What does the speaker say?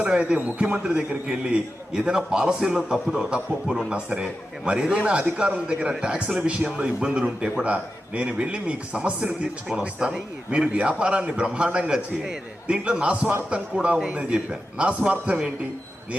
అయితే ముఖ్యమంత్రి దగ్గరికి వెళ్ళి ఏదైనా పాలసీల్లో తప్పులు ఉన్నా సరే, మరి ఏదైనా అధికారుల దగ్గర ట్యాక్సుల విషయంలో ఇబ్బందులు ఉంటే కూడా నేను వెళ్ళి మీకు సమస్యను తీర్చుకొని వస్తాను, మీరు వ్యాపారాన్ని బ్రహ్మాండంగా చేయండి. దీంట్లో నా స్వార్థం కూడా ఉందని చెప్పాను. నా స్వార్థం ఏంటి?